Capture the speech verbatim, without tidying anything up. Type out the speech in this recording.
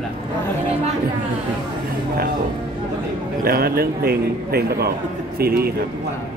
ครับผม แล้วเรื่องเพลงเพลงประกอบซีรีส์ครับ